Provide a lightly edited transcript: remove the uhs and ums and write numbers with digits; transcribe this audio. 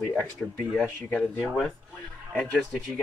The extra BS you got to deal with. And just if you